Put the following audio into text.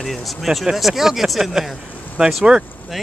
Is. Make sure that scale gets in there. Nice work.